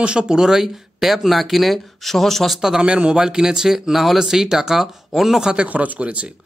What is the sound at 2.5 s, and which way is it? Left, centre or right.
Speech, centre.